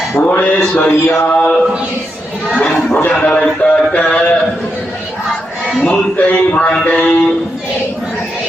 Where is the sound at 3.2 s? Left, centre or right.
Left.